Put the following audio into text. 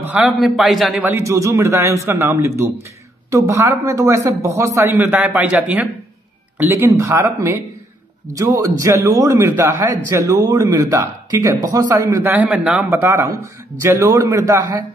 भारत में पाई जाने वाली जो जो मृदाएं हैं उसका नाम लिख दो। तो भारत में तो वैसे बहुत सारी मृदाएं पाई जाती हैं, लेकिन भारत में जो जलोढ़ मृदा है, जलोढ़ मृदा, ठीक है, बहुत सारी मृदाएं हैं, मैं नाम बता रहा हूं। जलोढ़ मृदा है,